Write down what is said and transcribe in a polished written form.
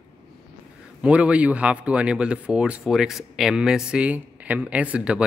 Moreover, you have to enable the force 4x MSAA.